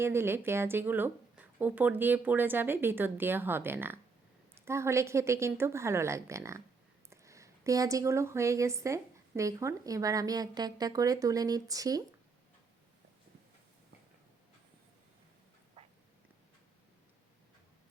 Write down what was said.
দিলে পেঁয়াজিগুলো উপর দিয়ে পুড়ে যাবে, ভিতর দিয়ে হবে না, তাহলে খেতে কিন্তু ভালো লাগবে না। পেঁয়াজিগুলো হয়ে গেছে, দেখুন এবার আমি একটা একটা করে তুলে নিচ্ছি।